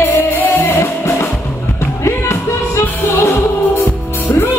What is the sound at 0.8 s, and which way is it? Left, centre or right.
Music, left.